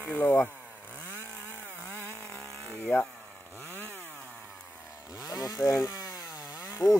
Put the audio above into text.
Kiloa. Ja tämmöiseen.